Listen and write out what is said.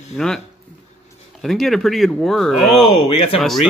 You know what? I think he had a pretty good war. Oh, we got some